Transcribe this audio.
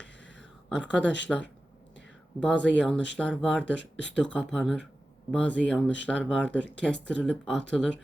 Arkadaşlar, bazı yanlışlar vardır, üstü kapanır. Bazı yanlışlar vardır, kestirilip atılır.